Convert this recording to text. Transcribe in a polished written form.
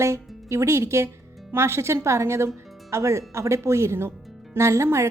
ഇവിടെ ഇരിക്കെ, മാഷച്ചൻ പറഞ്ഞതും അവൾ അവിടെ പോയിരുന്നു. നല്ല മഴ.